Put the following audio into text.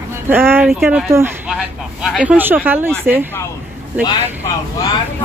আর এখানে তো এখন সকাল অইছে, লাইক।